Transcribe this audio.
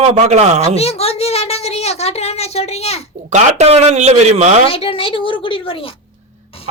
பார்க்கலாம். அப்பயும் குழந்தைய வேண்டாங்கிறீங்க, காட்ட வேணாம் சொல்றீங்க. காட்ட வேணாம்னு இல்லை பெரியம்மா. நைட்டு நைட்டு ஊருக்கு கூட்டிட்டு போறீங்க.